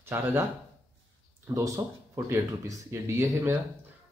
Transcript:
4248 rupees. ये DA है मेरा।